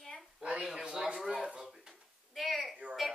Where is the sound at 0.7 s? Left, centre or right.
Centre.